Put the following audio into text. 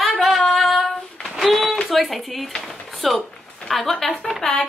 Zara! So excited. So I got this big bag.